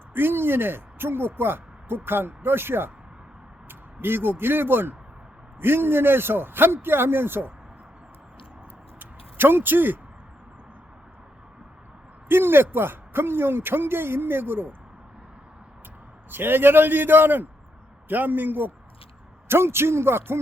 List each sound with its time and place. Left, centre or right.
0.1 s speech: right
9.0 s a sound: right
12.3 s a sound: right
12.7 s speech: right
16.3 s a man's voice: right
19.5 s a man's voice: right